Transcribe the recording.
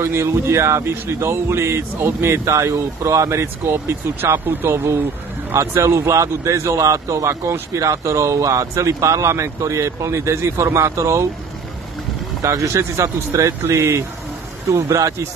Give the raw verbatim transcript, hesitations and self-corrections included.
Ľudia vyšli do ulic, odmietajú proamerickú opicu Čaputovú a celú vládu dezolátov a konšpirátorov a celý parlament, ktorý je plný dezinformátorov. Takže všetci sa tu stretli tu v Bratislave.